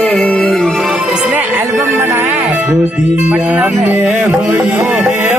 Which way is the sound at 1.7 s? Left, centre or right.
Right.